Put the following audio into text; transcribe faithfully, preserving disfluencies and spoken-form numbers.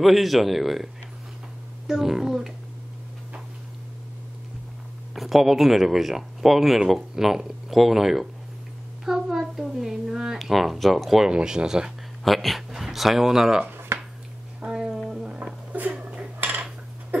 ばいいじゃねえかよ。どこだ。パパと寝ればいいじゃん。パパと寝ればな怖くないよ。パパと寝ない。うん、じゃあ怖い思いしなさい。はい。さようなら。さようなら。